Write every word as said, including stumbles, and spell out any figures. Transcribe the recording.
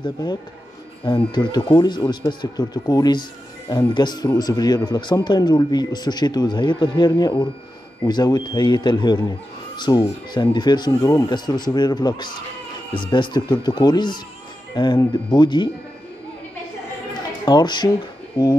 The back and torticollis or spastic torticollis and gastroesophageal reflux. Sometimes will be associated with hiatal hernia or without hiatal hernia. So Sandifer syndrome, gastroesophageal reflux, spastic torticollis, and body arching.